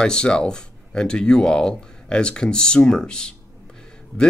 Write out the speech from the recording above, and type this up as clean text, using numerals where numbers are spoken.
Myself and to you all as consumers.